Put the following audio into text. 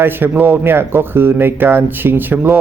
แชมป์โลกเนี่ยก็คือในการชิงแชมป์โล